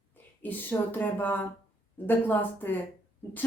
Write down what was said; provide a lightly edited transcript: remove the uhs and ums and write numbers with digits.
І що треба докласти.